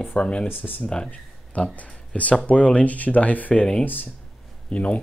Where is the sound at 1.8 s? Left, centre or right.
Left.